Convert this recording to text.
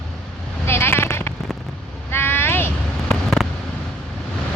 ไหนไหน ไหน